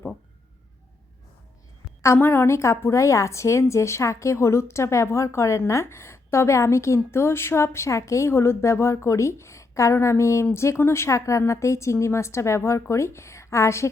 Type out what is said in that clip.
আমার অনেক আপুরাই আছেন যে শাকে হলুদটা ব্যবহার করেন না, তবে আমি কিন্তু সব শাকেই হলুদ ব্যবহার করি, কারণ আমি যে কোনো শাক রান্নাতেই চিংড়ি মাছটা ব্যবহার করি। আর